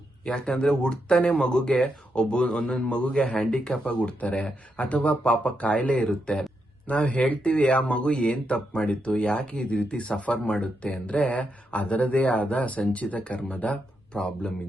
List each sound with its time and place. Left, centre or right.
0.3 s speech: centre
3.8 s speech: left
7.1 s speech: left